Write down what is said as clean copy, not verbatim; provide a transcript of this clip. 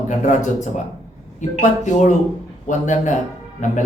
ಗಣರಾಜ್ಯೋತ್ಸವ 27/1 ನಮ್ಮೆಲ್ಲ.